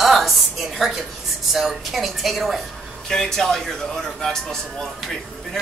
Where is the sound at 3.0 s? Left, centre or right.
Centre.